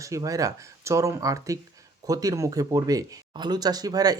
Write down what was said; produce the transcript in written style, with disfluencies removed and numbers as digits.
ভাইরা চরম আর্থিক ক্ষতির মুখে পড়বে। আলু চাষি ভাইরা।